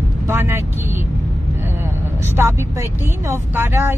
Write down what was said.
Բանակի շտաբի պետին, ով կարա։